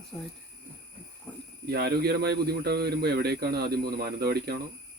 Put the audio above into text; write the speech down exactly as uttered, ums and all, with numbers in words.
ആയിട്ട് പോയി. ഈ ആരോഗ്യപരമായ ബുദ്ധിമുട്ടുകൾ വരുമ്പോൾ എവിടേക്കാണ് ആദ്യം പോകുന്നത്? മാനന്തവാടിക്കാണോ?